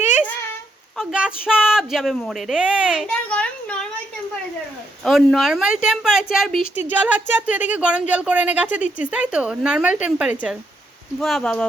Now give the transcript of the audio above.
ও গাছ সব যাবে মরে রে। ঠান্ডার গরম নরমাল টেম্পারেচার হয়। ও নর্মাল টেম্পারেচার, বৃষ্টির জল হচ্ছে আর তুই এদিকে গরম জল করে এনে গাছে দিচ্ছিস, তাই তো? নর্মাল টেম্পারেচার, বাহ বাবা।